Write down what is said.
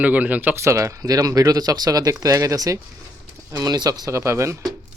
Condition চকচকা, যেরকম ভিডিওতে চকচকা দেখতে দেখা যাচ্ছে এমনই চকচকা পাবেন।